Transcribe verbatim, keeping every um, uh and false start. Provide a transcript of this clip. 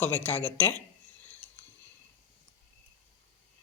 ಹಾಕೋಬೇಕಾಗತ್ತೆ.